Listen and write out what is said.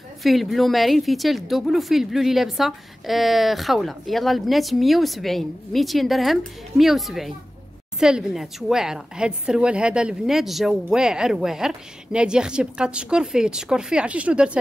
فيه ال bleu marine، فيه حتى ال double، وفيه ال bleu اللي لابسه خوله. يلا البنات 170، 200 درهم، 170. البنات واعرة هاد السروال هذا البنات، جا واعر واعر. ناديه أختي بقات تشكر فيه تشكر فيه، عرفتي شنو درت؟